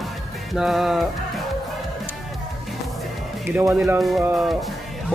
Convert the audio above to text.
Na ginawa nilang.